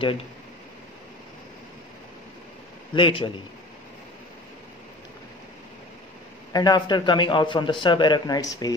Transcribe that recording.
Laterally. And after coming out from the subarachnoid space,